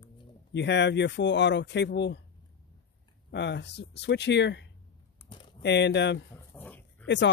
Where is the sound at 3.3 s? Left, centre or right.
Left.